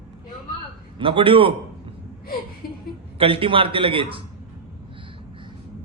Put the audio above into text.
नको ठेवू, कल्टी मारते लगेच.